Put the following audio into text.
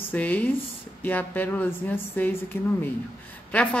6 e a pérolazinha 6 aqui no meio. Para